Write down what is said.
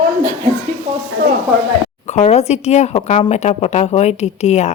ঘৰত যেতিয়া সকাম এটা পতা হয়, তেতিয়া।